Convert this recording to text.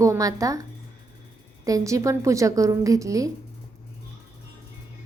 गोमाता, त्यांची पण पूजा करून घेतली.